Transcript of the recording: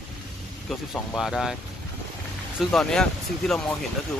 เกือบ 12 บาร์ได้ ซึ่งตอนนี้สิ่งที่เรามองเห็นก็คือ